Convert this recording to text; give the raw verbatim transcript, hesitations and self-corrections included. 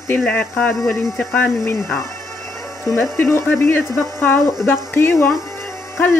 العقاب والانتقام منها. تمثل قبيلة بقيوة.